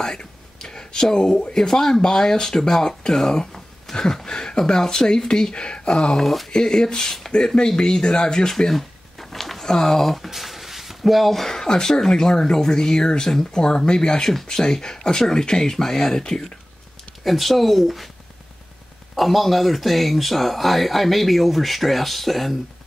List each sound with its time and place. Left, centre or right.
0.0 s a sound: centre
1.1 s speech: centre
6.1 s speech: centre
6.5 s speech: centre
8.5 s a sound: centre
9.7 s speech: centre
17.2 s speech: centre
19.1 s speech: centre